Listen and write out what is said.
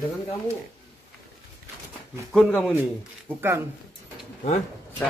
Jangan kamu dukun kamu nih. Bukan. Hah? Saya